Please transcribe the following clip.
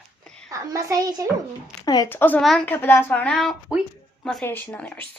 Ha, masaya geçebilir miyim? Evet, o zaman kapıdan sonra uy, masaya ışınlanıyoruz.